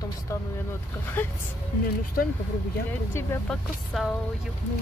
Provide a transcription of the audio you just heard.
Потом встану, и оно открывается. Не, ну встань, попробуй, я тебя покусаю.